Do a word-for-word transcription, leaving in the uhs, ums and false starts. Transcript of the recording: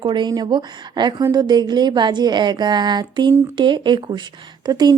করেই নেব। আর এখন তো দেখলেই বাজে এক তিনটে একুশ, তো তিন।